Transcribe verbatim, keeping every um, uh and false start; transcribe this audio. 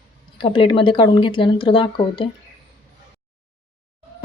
एका प्लेटमध्ये काढून घेतल्यानंतर दाखवते.